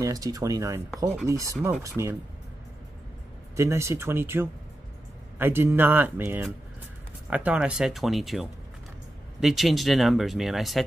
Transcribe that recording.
Nasty 29. Holy smokes, man. Didn't I say 22? I did not, man. I thought I said 22. They changed the numbers, man. I said